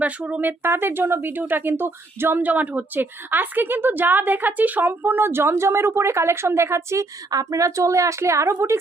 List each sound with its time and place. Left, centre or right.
0.0 s speech: right
0.6 s a woman's voice: right
2.4 s a woman's voice: right
7.5 s a woman's voice: right